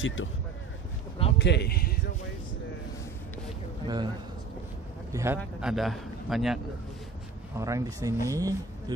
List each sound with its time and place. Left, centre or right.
0.0 s speech: left
1.4 s a man's voice: left
3.8 s a man's voice: centre
5.1 s a man's voice: centre
7.5 s speech: centre